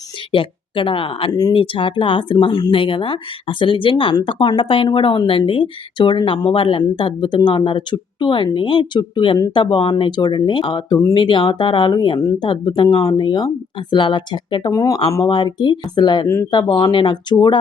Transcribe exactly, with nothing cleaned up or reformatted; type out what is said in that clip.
ఎక్కడ అన్ని చాట్ల ఆశ్రమాలు ఉన్నాయి కదా. అసలు నిజంగా అంత కొండపైన కూడా ఉందండి. చూడండి అమ్మవార్లు ఎంత అద్భుతంగా ఉన్నారు. చుట్టూ అండి, చుట్టూ ఎంత బాగున్నాయి చూడండి. ఆ తొమ్మిది అవతారాలు ఎంత అద్భుతంగా ఉన్నాయో అసలు. అలా చెక్కటము అమ్మవారికి అసలు ఎంత బాగున్నాయి. నాకు చూడ.